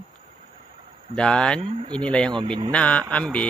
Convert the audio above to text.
Dan inilah yang Om Bin nak ambil.